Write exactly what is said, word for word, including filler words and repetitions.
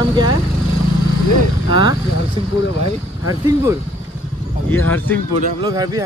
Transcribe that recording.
नाम क्या है? ये हाँ, हरसिंहपुर है भाई। हरसिंहपुर, ये हरसिंहपुर है। हम लोग अभी।